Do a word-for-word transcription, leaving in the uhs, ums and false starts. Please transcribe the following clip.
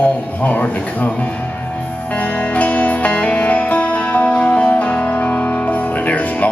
Hard to come. When there's